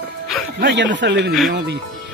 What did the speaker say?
Na ya na sa le ni yang di.